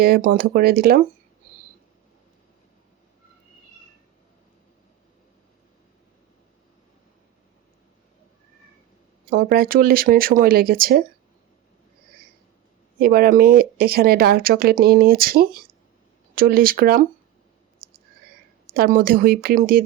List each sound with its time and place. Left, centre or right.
0.0 s speech: right
9.3 s speech: right
13.0 s speech: right
18.6 s speech: right